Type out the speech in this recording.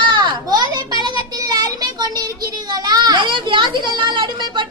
போதை பழக்கத்தில் அடிமை கொண்டிருக்கிறீர்களா? நிறைய வியாதிகளால் அடிமைப்பட்டு.